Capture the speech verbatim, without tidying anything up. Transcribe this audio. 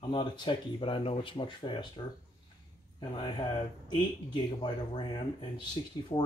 I'm not a techie, but I know it's much faster. And I have eight gigabyte of RAM and sixty-four.